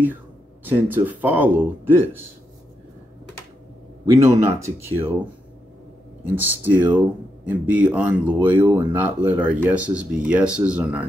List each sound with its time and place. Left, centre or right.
0.7 s speech: centre
4.0 s speech: centre
6.2 s speech: centre